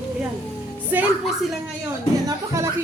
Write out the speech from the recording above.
Ayan. Sale po sila ngayon. Ayan, napakalaki.